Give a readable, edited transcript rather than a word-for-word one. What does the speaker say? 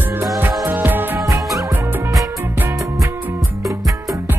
(no speech)